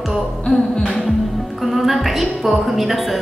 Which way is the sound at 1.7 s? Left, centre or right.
Centre.